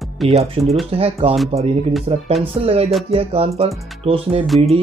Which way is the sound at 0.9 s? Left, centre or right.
Right.